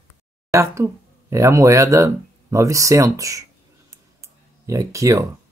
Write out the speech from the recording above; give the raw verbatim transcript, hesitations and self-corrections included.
Certo? É a moeda novecentos. E aqui, ó.